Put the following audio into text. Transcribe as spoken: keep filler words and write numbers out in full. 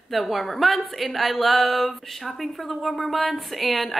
the warmer months, and I love shopping for the warmer months, and